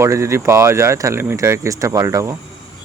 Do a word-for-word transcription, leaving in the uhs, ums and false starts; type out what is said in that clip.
পরে যদি পাওয়া যায় তাহলে মিটারের কেসটা পাল্টাবো।